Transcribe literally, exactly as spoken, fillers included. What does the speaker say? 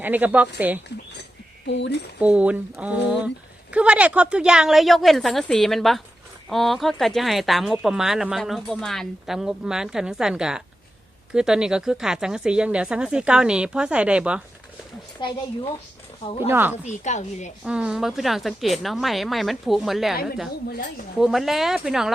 อันนี้ก็บล็อกเต ปูน ปูนอ๋อ ปูน คือว่าได้ครบทุกอย่างเลยยกเว้นสังกะสีแมันบ่อ๋อเขาก็จะให้ตามงบประมาณละมั้งเนาะ ตามงบประมาณ ตามงบประมาณคันสันกะ คือตอนนี้ก็คือขาดสังกะสีอย่างเดียวสังกะสีเก่านี่พอใส่ได้บ่ ใส่ได้อยู่เขา พี่น้อง เอาสังกะสีเก่าอยู่แหละ อืมบางพี่น้องสังเกตเนาะไหม้ไหม้มันผุหมดแล้ว ไม้ เนาะจ้ะ มันผุหมดแล้วอยู่ ผุหมดแล้วพี่น้อง。